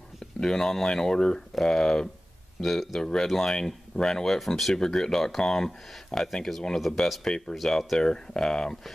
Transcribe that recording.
Do an online order. The Redline Rhynowet from supergrit.com, I think, is one of the best papers out there.